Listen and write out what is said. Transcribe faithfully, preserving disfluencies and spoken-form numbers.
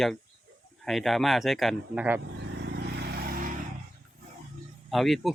อยาก ให้ดราม่าใส่กันนะครับ เอาวิทย์ผู้